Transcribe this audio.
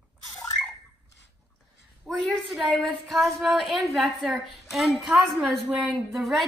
We're here today with Cosmo and Vector, and Cosmo's wearing the red